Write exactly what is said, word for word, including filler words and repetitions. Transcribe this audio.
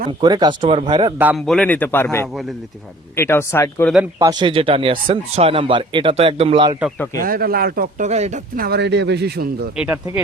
করে কাস্টমার ভাইরা দাম বলে নিতে পারবে। হ্যাঁ, বলে নিতে পারবে। এটাও সাইড করে দেন। পাশে যেটা নিয়ে আসছেন ছয় নাম্বার, এটা তো একদম লাল টকটকে। হ্যাঁ, এটা লাল টকটকা, এটা আবার এটা বেশি সুন্দর। এটার থেকে।